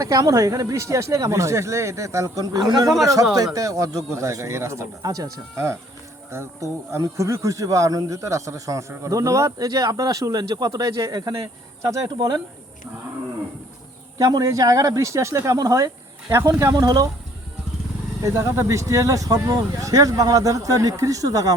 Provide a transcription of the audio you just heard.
কেমন হয় এখানে বৃষ্টি আসলে কেমন হয়? বৃষ্টি আসলে এটা তালকন ইউনিয়নের মধ্যে সবচাইতে অযোগ্য জায়গা এই রাস্তাটা। আচ্ছা আচ্ছা। হ্যাঁ, তা তো আমি খুবই খুশি বা আনন্দিত রাস্তাটা সংস্কার করার জন্য। ধন্যবাদ। এই যে আপনারা শুনলেন যে কতটা এই যে এখানে চাচা একটু বলেন কেমন এই জায়গাটা বৃষ্টি আসলে কেমন হয়, এখন কেমন হলো? এই জায়গাটা বৃষ্টি এলে সর্বশেষ বাংলাদেশের চেয়ে নিকৃষ্ট জায়গা।